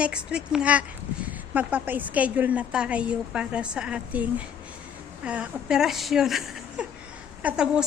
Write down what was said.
Next week nga, magpapa-schedule na tayo para sa ating operasyon. At